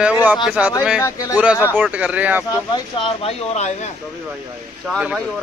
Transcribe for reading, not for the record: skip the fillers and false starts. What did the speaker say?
है वो आपके साथ में पूरा सपोर्ट कर रहे हैं आपको। भाई चार भाई और आए हुए हैं, सभी भाई आए, चार भाई और।